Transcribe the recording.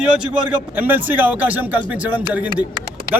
నియోజకవర్గ ఎమ్మెల్సీగా అవకాశం కల్పించడం జరిగింది.